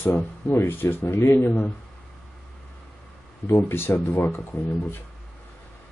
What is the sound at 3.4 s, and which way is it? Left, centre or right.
Speech, left.